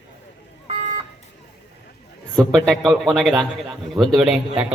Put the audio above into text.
Super tackle on ಆಗಿದೆ. ಒಂದು ವೇಳೆ ಟ್ಯಾಕಲ್.